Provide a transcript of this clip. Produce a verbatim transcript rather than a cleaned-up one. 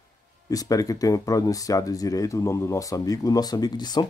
Espero que eu tenha pronunciado direito o nome do nosso amigo, o nosso amigo de São